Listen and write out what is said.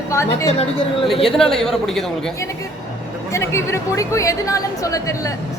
பார்த்துட்டே இல்லை, எதனால இவரை பிடிக்குது உங்களுக்கு? எனக்கு இவரை பிடிக்கும், எதனாலன்னு சொல்ல தெரியல.